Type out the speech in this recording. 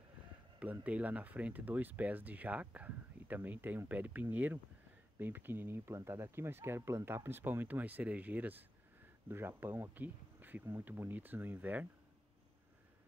Plantei lá na frente dois pés de jaca e também tem um pé de pinheiro bem pequenininho plantado aqui, mas quero plantar principalmente umas cerejeiras do Japão aqui, que ficam muito bonitas no inverno.